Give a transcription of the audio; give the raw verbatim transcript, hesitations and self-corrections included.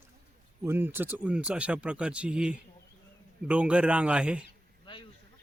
उंचच उंच अशा प्रकारची ही डोंगर रांग आहे.